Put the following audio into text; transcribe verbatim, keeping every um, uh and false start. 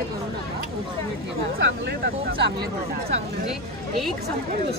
करू नका, होप्स तुम्ही ठेवा. चांगले आहेत. खूप चांगले आहेत. म्हणजे एक संपून.